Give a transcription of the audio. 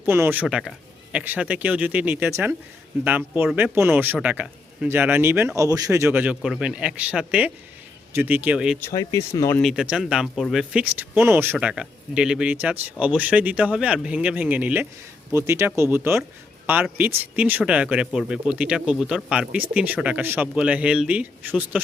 1500 টাকা। একসাথে কেউ যদি নিতে চান দাম পড়বে 1500 টাকা। যারা নেবেন অবশ্যই যোগাযোগ করবেন। একসাথে যদি কেউ এই 6 পিস নর নিতে চান দাম পড়বে ফিক্সড 1500 টাকা। ডেলিভারি চার্জ অবশ্যই দিতে হবে। আর ভেঙে ভেঙে নিলে প্রতিটা কবুতর পার পিস 300 টাকা করে পড়বে। প্রতিটা কবুতর পার পিস 300 টাকা। সবগুলো হেলদি, সুস্থ।